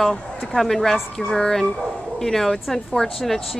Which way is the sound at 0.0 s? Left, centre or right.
Centre.